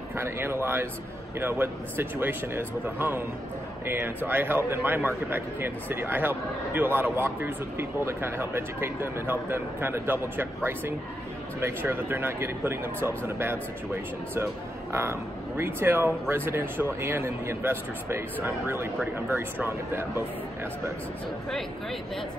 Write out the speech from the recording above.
Kind of analyze, what the situation is with a home. And so I help in my market back in Kansas City, I help do a lot of walkthroughs with people to kind of help educate them and help them kind of double check pricing to make sure that they're not putting themselves in a bad situation. So retail, residential, and in the investor space, I'm very strong at that, both aspects. So. Great, great. That's